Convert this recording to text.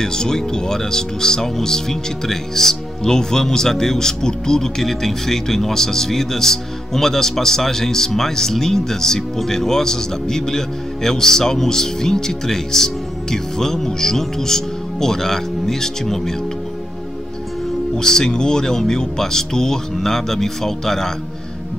18 horas do Salmos 23. Louvamos a Deus por tudo que Ele tem feito em nossas vidas. Uma das passagens mais lindas e poderosas da Bíblia é o Salmos 23, que vamos juntos orar neste momento. O Senhor é o meu pastor, nada me faltará.